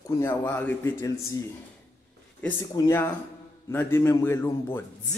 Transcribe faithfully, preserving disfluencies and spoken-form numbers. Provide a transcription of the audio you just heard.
Kounya wa a repete, l di, e si kounya nan demen m rele w m ba w.